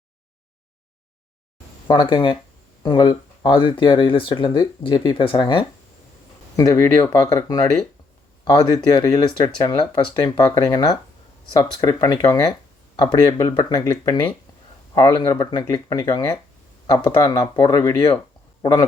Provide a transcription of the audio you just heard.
வணக்கங்க, உங்கள் Aditya real எஸ்டேட்லேருந்து JP பேசுகிறேங்க. இந்த வீடியோ பார்க்குறதுக்கு முன்னாடி ஆதித்யா ரியல் எஸ்டேட் சேனலை ஃபஸ்ட் டைம் பார்க்குறீங்கன்னா சப்ஸ்கிரைப் பண்ணிக்கோங்க. அப்படியே பெல் பட்டனை கிளிக் பண்ணி ஆளுங்கிற பட்டனை கிளிக் பண்ணிக்கோங்க. அப்போ தான் நான் போடுற வீடியோ உடனே.